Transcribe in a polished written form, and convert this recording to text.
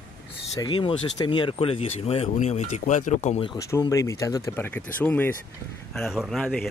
Seguimos este miércoles 19 de junio 24, como de costumbre, invitándote para que te sumes a la jornada de